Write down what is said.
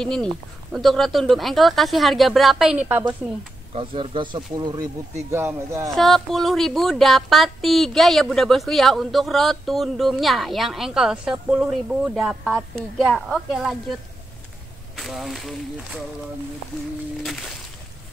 Ini nih untuk rotundum engkel kasih harga berapa ini Pak Bos nih? Kasih harga 10.000 3 Mbak. 10.000 dapat 3 ya Bunda Bosku ya untuk rotundumnya yang engkel 10.000 dapat 3. Oke, lanjut. Langsung kita lanjut di.